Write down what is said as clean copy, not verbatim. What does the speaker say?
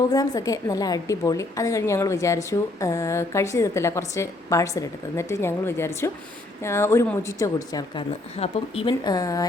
പ്രോഗ്രാംസൊക്കെ നല്ല അടിപൊളി. അത് കഴിഞ്ഞ് ഞങ്ങൾ വിചാരിച്ചു കഴിച്ചു തീർത്തില്ല, കുറച്ച് പാഴ്സലെടുത്തു. എന്നിട്ട് ഞങ്ങൾ വിചാരിച്ചു ഒരു മൊജിറ്റോ കുടിച്ചേക്കാമെന്ന്. അപ്പം ഈവൻ.